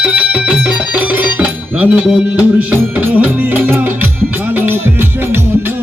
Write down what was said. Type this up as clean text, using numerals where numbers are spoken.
প্রাণবন্ধুর সঙ্গ নিলাম ভালোবেসে মন।